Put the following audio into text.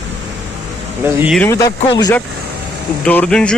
Mesela 20 dakika olacak. Dördüncü.